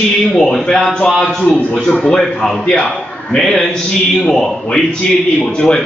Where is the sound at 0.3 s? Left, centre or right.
Centre.